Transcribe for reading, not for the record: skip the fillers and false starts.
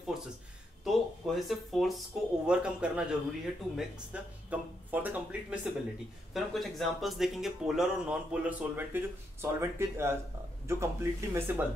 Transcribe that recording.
Forces. तो cohesive force को overcome करना जरूरी है to mix the for the complete miscibility. फिर हम कुछ एग्जांपल्स देखेंगे पोलर और non polar solvent के, जो सॉल्वेंट के जो कंप्लीटली मिसिबल।